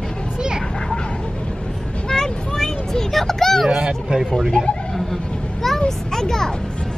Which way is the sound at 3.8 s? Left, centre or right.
Centre.